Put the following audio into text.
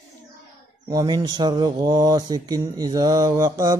ওয়া মিন শাররি গাসিকিন ইযা ওয়াকাব।